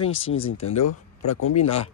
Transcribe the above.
Cinza, entendeu? Pra combinar.